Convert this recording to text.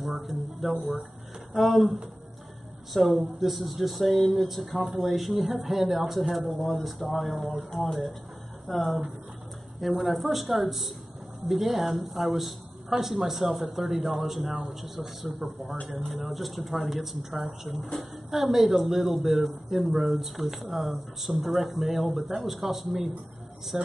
Work and don't work. So this is just saying it's a compilation. You have handouts that have a lot of this dialogue on it. And when I first began, I was pricing myself at $30 an hour, which is a super bargain, you know, just to try to get some traction. I made a little bit of inroads with some direct mail, but that was costing me